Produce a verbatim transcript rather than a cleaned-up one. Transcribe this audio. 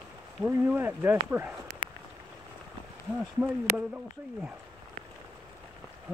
Where you at, Jasper? I smell you, but I don't see you.